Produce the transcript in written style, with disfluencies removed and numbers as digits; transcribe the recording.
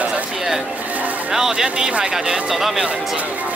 神奇耶！然后我今天第一排感觉走到没有很挤。